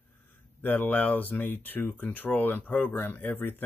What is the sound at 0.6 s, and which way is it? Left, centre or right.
Speech, left.